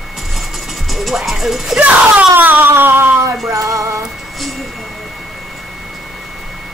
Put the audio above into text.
Wow. No, bruh.